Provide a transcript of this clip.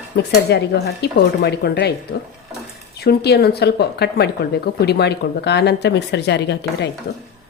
Mixer ಜಾರಿಗೆ ಹಾಕಿ powder ಮಾಡಿಕೊಂಡ್ರೆ ಆಯಿತು. ಶುಂಠಿಯನ್ನು ಒಂದು ಸ್ವಲ್ಪ ಕಟ್ ಮಾಡಿಕೊಳ್ಬೇಕು, ಪುಡಿ ಮಾಡಿಕೊಳ್ಬೇಕು. ಆನಂತರ ಮಿಕ್ಸರ್ ಜಾರಿಗೆ ಹಾಕಿದರೆ ಆಯಿತು.